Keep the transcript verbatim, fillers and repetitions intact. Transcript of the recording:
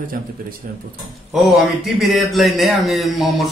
জানতে পেরেছিলেন প্রথম? ও, আমি টিভির হেডলাইনে আমি মোহাম্মদ।